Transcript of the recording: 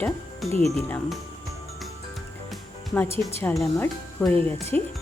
দিয়ে দিলাম। মাছের ঝাল আমার হয়ে গেছে।